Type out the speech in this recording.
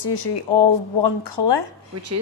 It's usually all one colour. Which is?